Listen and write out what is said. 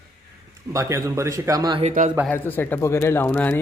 बाकी अजून बरीचशी कामं आहेत आज, बाहेरचं सेटअप वगैरे लावणं आणि.